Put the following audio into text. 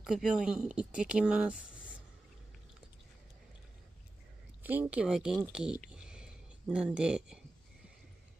病院行ってきます。元気は元気なんで。